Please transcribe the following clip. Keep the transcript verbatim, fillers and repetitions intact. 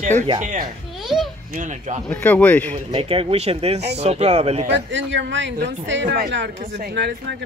Yeah. Chair. You're gonna drop it. Make a wish. Make a wish and then sopla la velita. But in your mind, don't say it out loud, because if not, it's not gonna.